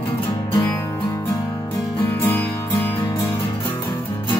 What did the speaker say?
(no speech)